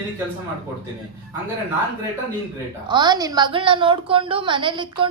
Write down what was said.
ನಿನಗೆ ಕೆಲಸ ಮಾಡ್ಕೊಡ್ತೀನಿ. ಹಂಗಾರೆ ನಾನ್ ಗ್ರೇಟಾ, ನೀನ್ ಗ್ರೇಟಾ? ನಿನ್ ಮಗಳನ್ನ ನೋಡ್ಕೊಂಡು ಮನೇಲಿ ಇದ್ಕೊಂಡು.